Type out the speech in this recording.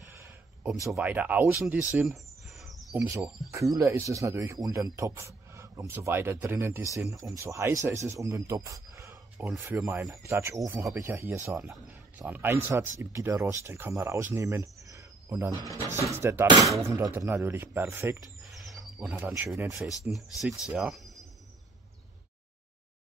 Umso weiter außen die sind, umso kühler ist es natürlich unter dem Topf. Umso weiter drinnen die sind, umso heißer ist es um den Topf. Und für meinen Dutch Ofen habe ich ja hier so einen Einsatz im Gitterrost, den kann man rausnehmen. Und dann sitzt der Dutch Ofen da drin natürlich perfekt und hat einen schönen festen Sitz, ja.